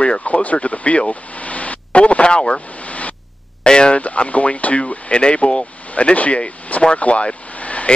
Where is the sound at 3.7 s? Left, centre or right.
Left.